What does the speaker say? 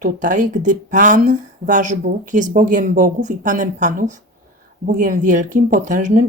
Tutaj, gdy Pan, wasz Bóg, jest Bogiem bogów i Panem panów, Bogiem wielkim, potężnym.